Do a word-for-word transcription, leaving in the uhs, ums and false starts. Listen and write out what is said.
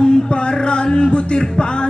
Hamparan butir.